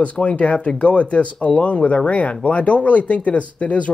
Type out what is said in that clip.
Is going to have to go at this alone with Iran. Well, I don't really think that Israel